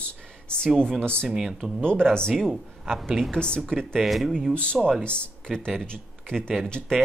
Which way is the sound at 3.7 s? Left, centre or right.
Centre.